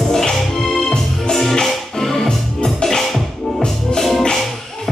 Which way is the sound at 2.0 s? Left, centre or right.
Centre.